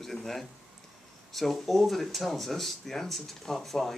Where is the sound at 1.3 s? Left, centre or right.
Centre.